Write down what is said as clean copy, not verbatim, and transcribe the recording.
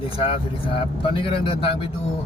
สดีครับ สวัสดีครับ ตอนนี้กำลังเดินทางไปดู